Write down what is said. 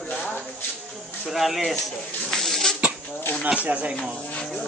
Surales. Una siya sa imo.